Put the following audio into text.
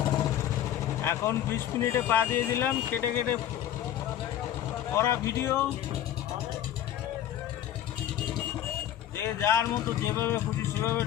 এখন 20 মিনিটে পা দিয়ে দিলাম, কেটে কেটে করা ভিডিও। যে যার মতো যেভাবে খুশি সেভাবে।